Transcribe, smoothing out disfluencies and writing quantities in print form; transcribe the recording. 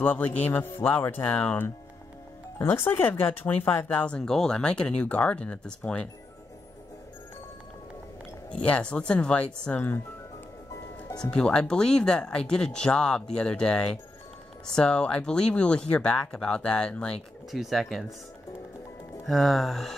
Lovely game of Flowertown. It looks like I've got 25,000 gold. I might get a new garden at this point. Yes, let's invite some people. I believe that I did a job the other day, so I believe we will hear back about that in like 2 seconds.